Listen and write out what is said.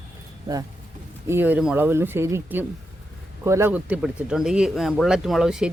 ഈ ഒരു മുളകിലും ശരിക്കും കൊല കുത്തി പിടിച്ചിട്ടുണ്ട്. ഈ ബുള്ളറ്റ് മുളക്.